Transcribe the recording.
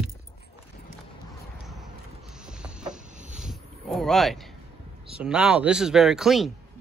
All right, so now this is very clean.